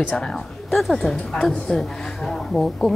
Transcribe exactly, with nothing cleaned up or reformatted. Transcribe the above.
있잖아요. 뜨드드 뜨드드 뭐.